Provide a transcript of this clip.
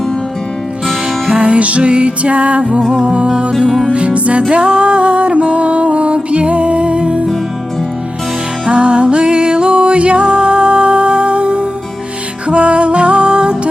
Хай життя воду задармо п'є. Алилуя, хвала.